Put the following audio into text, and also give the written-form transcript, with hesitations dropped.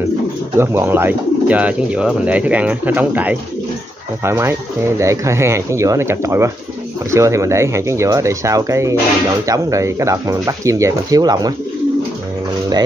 Gom gọn lại cho trứng giữa mình để thức ăn á, nó trống trải, nó thoải mái, để cái hàng trứng giữa nó chật chội quá. Hồi xưa thì mình để hàng trứng giữa, để sau cái mình dọn trống rồi cái đợt mà mình bắt chim về mình thiếu lòng á, mình để.